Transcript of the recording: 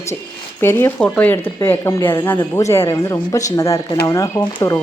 பெரிய ஃபோட்டோ எடுத்துகிட்டு போய் வைக்க முடியாதுங்க. அந்த பூஜை அறை வந்து ரொம்ப சின்னதாக இருக்குது. நான் ஒரு நாள் ஹோம் டூர்.